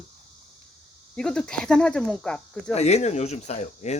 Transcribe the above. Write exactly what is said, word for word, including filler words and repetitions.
이것도 대단하죠, 몸값. 그죠? 아, 얘는 요즘 싸요. 얘.